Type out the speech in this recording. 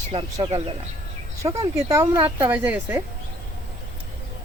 আসলাম সকালবেলা। সকাল কি তাও আমরা 8টা বাজে গেছে।